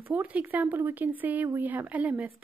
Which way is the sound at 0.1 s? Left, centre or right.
Right.